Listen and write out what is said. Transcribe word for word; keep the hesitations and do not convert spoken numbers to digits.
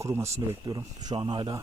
Kurumasını bekliyorum. Şu an hala.